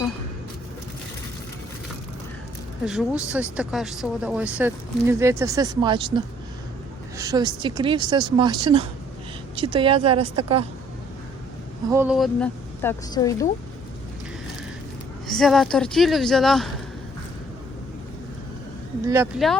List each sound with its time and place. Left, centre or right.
2.8 s speech: centre
7.2 s speech: centre
11.9 s speech: centre
15.3 s speech: centre
19.0 s speech: centre